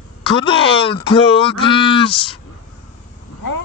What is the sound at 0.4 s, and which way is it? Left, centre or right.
Speech, centre.